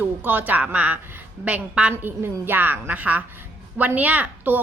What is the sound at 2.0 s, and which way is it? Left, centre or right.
A woman's voice, right.